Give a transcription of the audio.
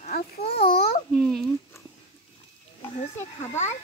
আফু। হয়েছে খাবার?